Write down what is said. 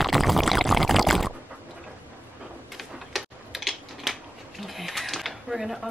Okay, we're gonna